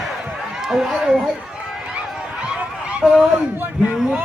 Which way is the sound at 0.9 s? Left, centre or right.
Centre.